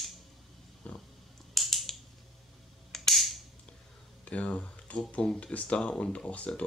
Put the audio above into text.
Ja. Der Druckpunkt ist da und auch sehr deutlich.